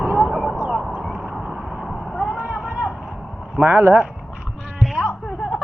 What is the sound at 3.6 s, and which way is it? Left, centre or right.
Speech, right.